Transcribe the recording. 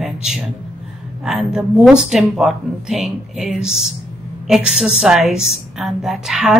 And the most important thing is exercise, and that has